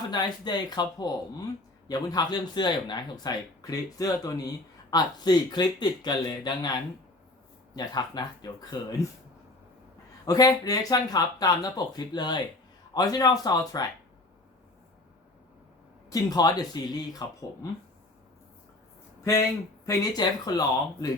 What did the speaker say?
A nice day ครับผม อย่าเพิ่งทักเรื่องเสื้ออยู่นะผมใส่คลิปเสื้อตัวนี้อัดสี่คลิปติดกันเลย ดังนั้น อย่าทักนะ เดี๋ยวเขิน โอเค reaction ครับ ตามหน้าปกคลิปเลย Original Soundtrack KinnPorsche The Series ครับผม เพลงนี้เจฟเป็นคนร้องหรือ